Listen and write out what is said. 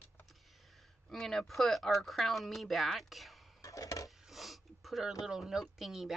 I'm going to put our Crown Me back. Put our little note thingy back.